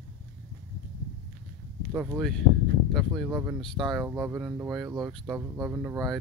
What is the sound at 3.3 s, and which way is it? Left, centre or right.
Speech, centre.